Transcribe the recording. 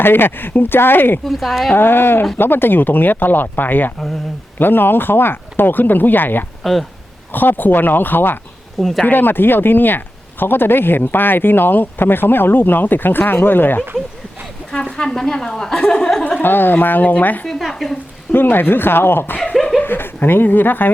ไงภูมิใจ ภูมิใจ เออแล้วมันจะอยู่ตรงเนี้ยตลอดไปอ่ะ แล้วน้องเขาอ่ะโตขึ้นเป็นผู้ใหญ่อ่ะ เออ ครอบครัวน้องเขาอ่ะ ภูมิใจ ที่ได้มาเที่ยวที่เนี่ยเขาก็จะได้เห็นป้ายที่น้องทำไมเขาไม่เอารูปน้องติดข้างๆด้วยเลยอ่ะ ข้ามขั้นนะเนี่ยเราอะ เออมางงไหม ซื้อบัตรกัน รุ่นใหม่ซื้อขาออก อันนี้คือถ้าใคร